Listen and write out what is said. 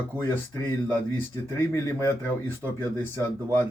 Бракує стріль на 203 мм і 152.